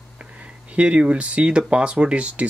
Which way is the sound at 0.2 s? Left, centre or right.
Right.